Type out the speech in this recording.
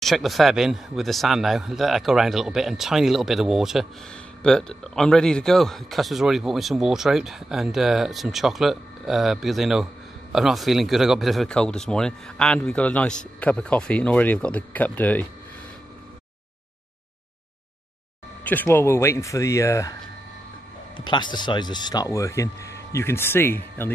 Check the feb in with the sand now, let that go around a little bit and tiny little bit of water, but I'm ready to go. Customers already bought me some water out and some chocolate because they know I'm not feeling good. I got a bit of a cold this morning, and we've got a nice cup of coffee, and already I've got the cup dirty. Just while we're waiting for the plasticizer to start working, you can see on the